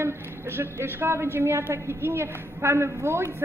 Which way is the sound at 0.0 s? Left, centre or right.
Right.